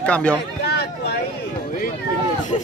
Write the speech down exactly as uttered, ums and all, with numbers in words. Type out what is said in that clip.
Cambio.